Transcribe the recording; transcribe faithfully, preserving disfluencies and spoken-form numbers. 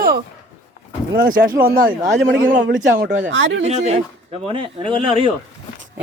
നിങ്ങളങ്ങ് സ്റ്റേഷനിൽ വന്നാൽ മതി. നാല് മണിക്ക് നിങ്ങളെ വിളിച്ചാ അങ്ങോട്ട് വരാൻ. ആര് വിളിച്ച്? മോനെ, നിനക്ക് വല്ലതും അറിയോ?